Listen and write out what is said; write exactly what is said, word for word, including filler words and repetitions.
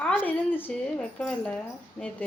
பால் இருந்துச்சு, வைக்கவே இல்லை நேற்று.